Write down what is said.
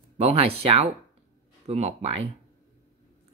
426 với 17.